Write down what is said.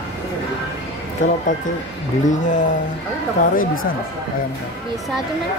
Kalau pakai belinya kare bisa nggak ayam kare? Bisa, cuman.